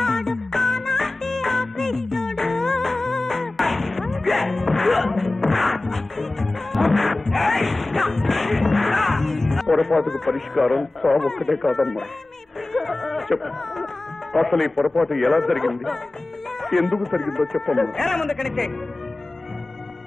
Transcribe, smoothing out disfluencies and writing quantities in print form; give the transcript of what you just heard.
ఆనాటి ఆ కృష్ణుడు. పొరపాటుకు పరిష్కారం చావు ఒక్కటే కాదమ్మా. చెప్పు, అసలు ఈ పొరపాటు ఎలా జరిగింది, ఎందుకు జరిగిందో చెప్పమ్మా. ముందు కనిచే.